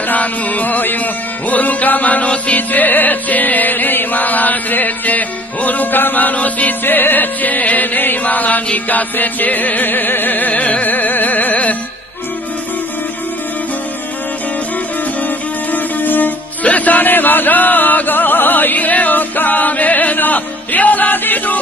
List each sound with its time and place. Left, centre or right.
0.1 s music: left
2.7 s music: left
6.8 s music: left
8.2 s chant: left
8.7 s music: left
10.5 s music: left
10.9 s music: left
15.2 s music: left
16.6 s music: left
17.1 s chant: left